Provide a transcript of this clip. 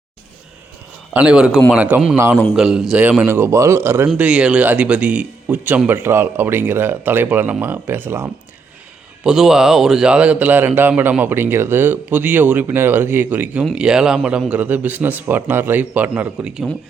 அனைவருக்கும் வணக்கம். நான் உங்கள் ஜெயவேணுகோபால். 2 7 அதிபதி உச்சம் பெற்றால் அப்படிங்கிற தலைப்பில் நம்ம பேசலாம். பொதுவாக ஒரு ஜாதகத்தில் ரெண்டாம் இடம் அப்படிங்கிறது புதிய உறுப்பினர் வருகையை குறிக்கும். ஏழாம் இடம்ங்கிறது business partner, life partner குறிக்கும்.